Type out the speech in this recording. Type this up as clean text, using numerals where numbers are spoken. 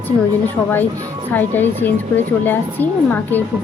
ওই জন্য সবাই শাড়ি টাড়ি চেঞ্জ করে চলে আসছি। মাকে একটু।